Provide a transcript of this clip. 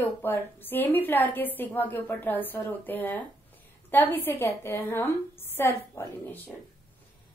ऊपर, सेम ही फ्लावर के स्टिग्मा के ऊपर ट्रांसफर होते हैं, तब इसे कहते हैं हम सेल्फ पॉलिनेशन।